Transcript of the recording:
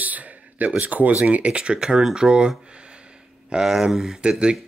That was causing extra current draw. That the